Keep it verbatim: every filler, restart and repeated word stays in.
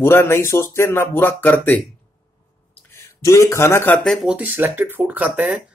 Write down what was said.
बुरा नहीं सोचते ना बुरा करते। जो ये खाना खाते हैं बहुत ही सिलेक्टेड फूड खाते हैं।